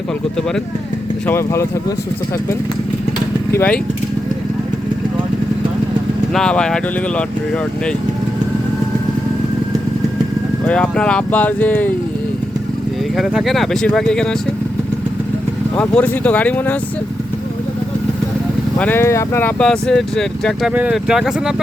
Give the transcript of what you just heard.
Call করতে পারেন। সবাই ভালো থাকবেন, সুস্থ থাকবেন। কি ভাই? না ভাই, হাইড্রোলিকের রড নেই। ওই আপনার আব্বা যে এখানে থাকে না, বেশিরভাগ এখানে আসে। আমার পরিচিত গাড়ি মনে হচ্ছে, মানে আপনার আব্বা আছে, ট্র্যাক্টর ট্রাক আছে না আপনার?